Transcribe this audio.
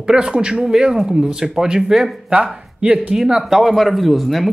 O preço continua o mesmo, como você pode ver, tá? E aqui Natal é maravilhoso, né?